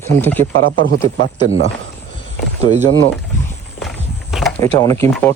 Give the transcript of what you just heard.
এখান থেকে পারাপার হতে পারতেন না। তো এই জন্য এটা অনেক ইম্পর্টেন্ট।